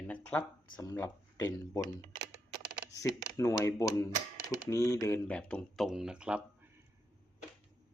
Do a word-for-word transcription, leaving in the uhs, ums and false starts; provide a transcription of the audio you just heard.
นะครับสำหรับเด่นบน สิบ หน่วยบนชุดนี้เดินแบบตรงๆนะครับ